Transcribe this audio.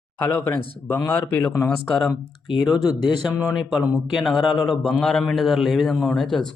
Hello friends, బంగారు ప్రియులకు నమస్కారం. ఈరోజు దేశంలోని పలు ముఖ్య నగరాలలో బంగారం వెండి ధరలు ఏ విధంగా ఉన్నాయో తెలుసు.